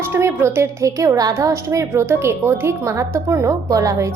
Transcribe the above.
অষ্টমী ব্রতের থেকেও রাধা অষ্টমীর ব্রতকে অধিক মাহাত্ম্যপূর্ণ বলা হয়েছে।